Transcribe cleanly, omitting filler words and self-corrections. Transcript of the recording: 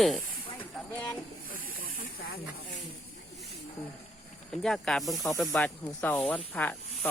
บรรยากาศเบิ่งเขาไปบัดมื้อเช้าวันพระ